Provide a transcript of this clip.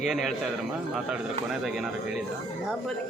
ಏನು ಹೇಳ್ತಾ ಇದ್ರಮ್ಮ? ಮಾತಾಡಿದ್ರೆ ಕೊನೆಯದಾಗಿ ಏನಾದ್ರು ಹೇಳಿದ್ರ?